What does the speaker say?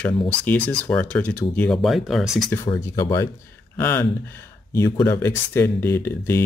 In most cases for a 32 gigabyte or a 64 gigabyte, and you could have extended the